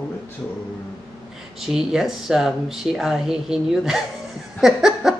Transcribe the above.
It or? Yes, he knew that.